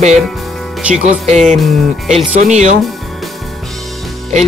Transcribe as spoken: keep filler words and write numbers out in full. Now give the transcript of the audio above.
Ver, chicos, eh, el sonido. El